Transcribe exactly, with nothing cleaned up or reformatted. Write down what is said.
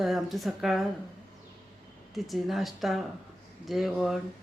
आमची सकाळ, तिची नाश्ता, जेवण.